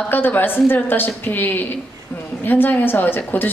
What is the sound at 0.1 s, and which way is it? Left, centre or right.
A woman's voice, left.